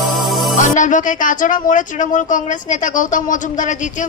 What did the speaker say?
অন্ডাল ব্লকের কাজরা মোড়ে তৃণমূল কংগ্রেস নেতা গৌতম মজুমদারের দ্বিতীয়